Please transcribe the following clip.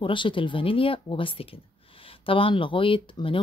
ورشه الفانيليا وبس كده. طبعا لغاية ما.